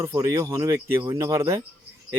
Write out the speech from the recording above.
Foreyó honó bektiye hoói no fare de.